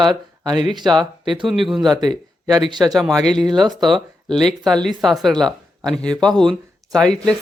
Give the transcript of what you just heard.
आणि रिक्षा तेथून निघून जाते. या रिक्षाच्या मागे लिहिलं असतं, लेक चालली सासरला. आणि हे पाहून चाळीतले.